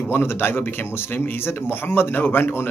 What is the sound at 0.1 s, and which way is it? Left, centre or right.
Speech, left.